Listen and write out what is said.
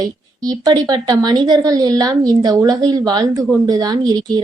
இப்படிப்பட்ட மனிதர்கள் எல்லாம் இந்த உலகில் வாழ்ந்து கொண்டுதான் இருக்கிறார்கள்.